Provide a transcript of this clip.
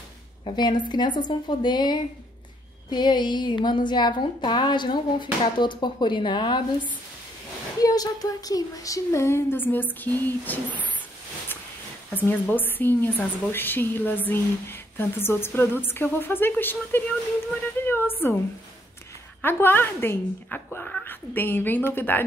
Tá vendo? As crianças vão poder ter aí, manusear à vontade, não vão ficar todos purpurinados. E eu já tô aqui imaginando os meus kits, as minhas bolsinhas, as bolchilas e tantos outros produtos que eu vou fazer com este material lindo e maravilhoso. Aguardem, aguardem, vem novidade.